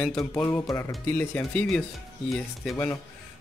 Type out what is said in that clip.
En polvo para reptiles y anfibios. Y bueno,